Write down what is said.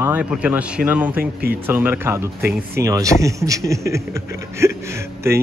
Ai, porque na China não tem pizza no mercado. Tem sim, ó, gente. Tem.